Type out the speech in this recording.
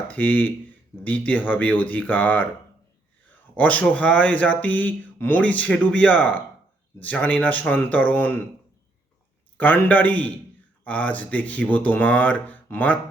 সাথে দিতে হবে অধিকার। অসহায় জাতি মরিছে ডুবিয়া, জানে না সন্তরণ। কাণ্ডারি, আজ দেখিব তোমার।